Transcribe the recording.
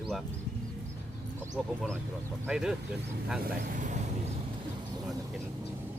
รือว่า ครอบครัวของพ่อน้อยตลอดปลอดภัยเด้อเดินทางอะไรนี่ พ่อน้อยก็เป็น